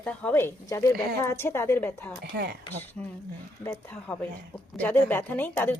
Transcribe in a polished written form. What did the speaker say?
ব্যথা হবে, যাদের ব্যথা আছে তাদের ব্যথা। হ্যাঁ, ব্যথা হবে, যাদের ব্যথা নেই তাদের।